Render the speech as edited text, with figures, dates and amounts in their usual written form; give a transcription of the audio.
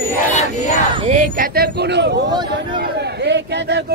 ඒ කැතකුණු. ඒ කැතකුණු.